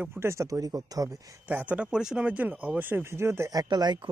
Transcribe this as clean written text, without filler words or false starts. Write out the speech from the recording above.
ফুটেজটা তৈরি করতে হবে। তো এতটা পরিশ্রমের জন্য অবশ্যই ভিডিওতে একটা লাইক।